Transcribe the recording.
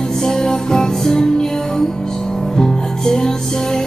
Said I've got some news. I didn't say.